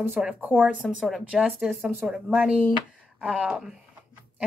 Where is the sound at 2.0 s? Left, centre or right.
Centre.